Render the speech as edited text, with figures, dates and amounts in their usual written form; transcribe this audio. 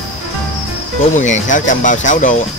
40.636 đô.